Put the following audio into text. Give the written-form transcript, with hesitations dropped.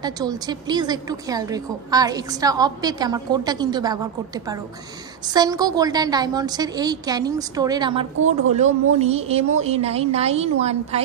চলছে, প্লিজ একটু খেয়াল রেখো। আর এক্সট্রা অফ পেতে আমার কোডটা কিন্তু ব্যবহার করতে পারো। সেনকো গোল্ড অ্যান্ড ডায়মন্ডসের এই ক্যানিং স্টোরের আমার কোড হলো মনি MONI 915।